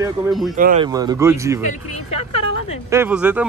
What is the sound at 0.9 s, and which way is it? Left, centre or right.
Speech, centre.